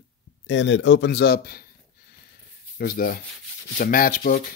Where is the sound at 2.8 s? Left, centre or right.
Left.